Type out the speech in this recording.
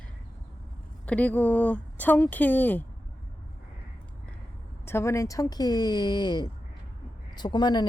그리고 청키, 저번엔 청키 조그마한.